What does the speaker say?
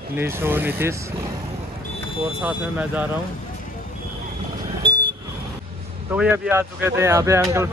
निशु, नीतीश और साथ में मैं जा रहा हूँ। तो भैया अभी आ चुके थे यहाँ पे अंकल।